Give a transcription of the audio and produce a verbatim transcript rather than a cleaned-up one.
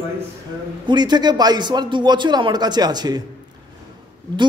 কুড়ি থেকে বাইশ, মানে দু বছর আমার কাছে আছে। দু।